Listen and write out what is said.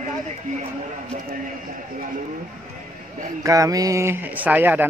Kami, saya dan